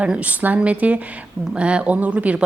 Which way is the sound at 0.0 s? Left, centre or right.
Right.